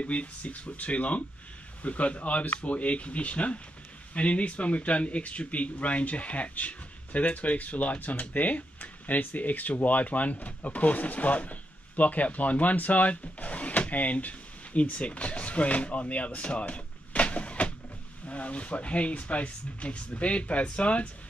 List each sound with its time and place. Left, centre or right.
0.0 s speech: left
16.3 s door: left
18.2 s speech: left